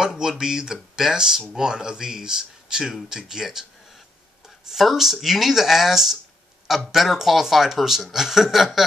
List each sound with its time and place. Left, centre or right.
0.2 s speech: centre
4.6 s speech: centre